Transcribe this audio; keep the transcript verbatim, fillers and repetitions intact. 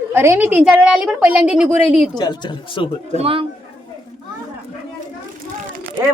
अरे, मी तीन चार वेळा आली, पण पहिल्यांदा निघू राहिली इथून. चल चल, सोबत चल. मग. ए.